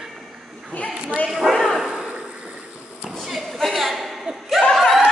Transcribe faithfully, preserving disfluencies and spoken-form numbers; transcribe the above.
Can't laying around. Shit, my bad.